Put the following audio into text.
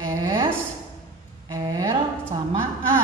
S, R, sama A.